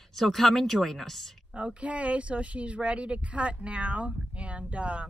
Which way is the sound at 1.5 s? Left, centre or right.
Right.